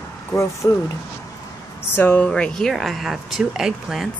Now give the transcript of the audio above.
Grow food. So right here I have two eggplants.